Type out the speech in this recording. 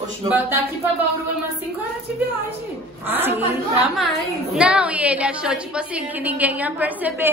Daqui pra Bauru é umas 5 horas de viagem. Sim. Pra mais. Não, e ele achou, tipo assim, que ninguém ia perceber.